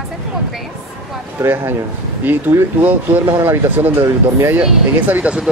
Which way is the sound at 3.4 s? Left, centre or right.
Right.